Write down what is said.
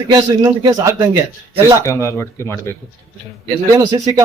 Case ಇನ್ನೊಂದು case ಆಗ್ದಂಗೆ ಎಲ್ಲ camera ಅಳವಡಿಕೆ ಮಾಡಬೇಕು. ಏನು ಸಿಸಿ.